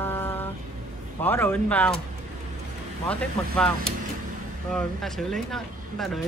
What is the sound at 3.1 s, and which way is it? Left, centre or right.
Speech, centre.